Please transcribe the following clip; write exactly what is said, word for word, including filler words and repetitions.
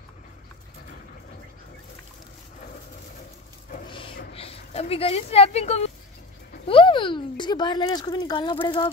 अभी guys wrapping को इसके बाहर लगा, इसको भी निकालना पड़ेगा।